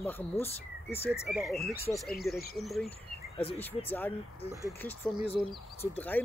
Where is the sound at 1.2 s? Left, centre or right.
Centre.